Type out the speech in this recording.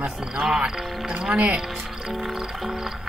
Must not. Darn it.